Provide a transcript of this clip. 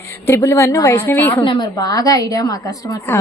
111 Vaishnavi. Number బాగా idea మా customers.